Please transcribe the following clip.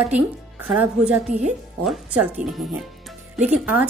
Cutting खराब हो जाती है और चलती नहीं है। लेकिन आज